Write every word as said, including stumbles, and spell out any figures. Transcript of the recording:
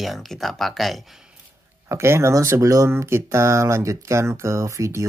Yang kita pakai. Oke, namun sebelum kita lanjutkan ke video.